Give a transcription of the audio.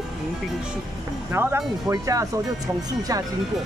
迎宾树，然后当你回家的时候，就从树下经过。